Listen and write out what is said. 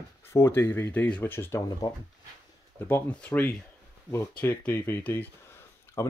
4 DVDs, which is down the bottom. The bottom three will take DVDs. I